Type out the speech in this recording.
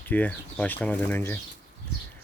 Videoya başlamadan önce.